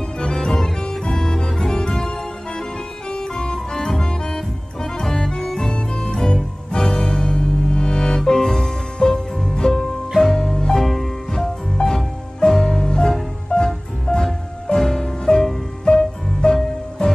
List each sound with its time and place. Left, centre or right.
0.2 s music: centre